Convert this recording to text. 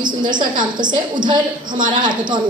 सुंदर सा कैंपस है, उधर हमारा हैकाथॉन।